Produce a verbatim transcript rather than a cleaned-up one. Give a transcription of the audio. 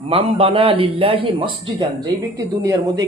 মাম বানা লিল্লাহি মসজিদান, যেই ব্যক্তি দুনিয়ার মধ্যে।